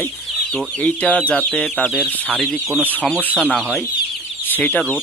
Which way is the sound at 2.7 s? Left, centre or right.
Right.